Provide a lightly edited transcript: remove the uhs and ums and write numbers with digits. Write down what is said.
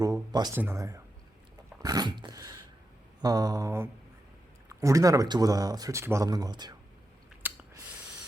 맛있진 않아요. 어, 우리나라 맥주보다 솔직히 맛없는 것 같아요.